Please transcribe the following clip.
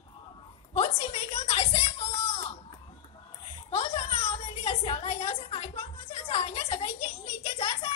好似未夠大聲喎。冇錯啦，我哋呢個時候咧有請埋光哥出場，一齊俾熱烈嘅掌聲。